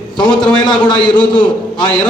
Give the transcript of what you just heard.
సంవత్సరమైనా కూడా ఈరోజు ఆ